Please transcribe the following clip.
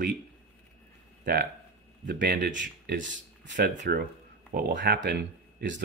That the bandage is fed through, what will happen is the